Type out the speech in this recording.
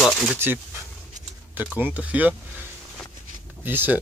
Im Prinzip der Grund dafür, diese